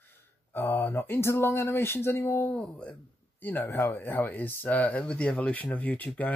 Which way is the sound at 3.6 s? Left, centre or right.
Left.